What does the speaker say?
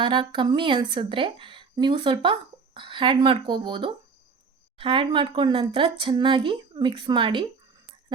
ಖಾರ ಕಮ್ಮಿ ಅನಿಸಿದ್ರೆ ನೀವು ಸ್ವಲ್ಪ ಆ್ಯಡ್ ಮಾಡ್ಕೋಬೋದು. ಆ್ಯಡ್ ಮಾಡ್ಕೊಂಡ ನಂತರ ಚೆನ್ನಾಗಿ ಮಿಕ್ಸ್ ಮಾಡಿ.